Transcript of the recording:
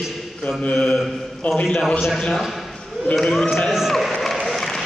Comme Henri de La Rochejaquelein, le Louis XIII.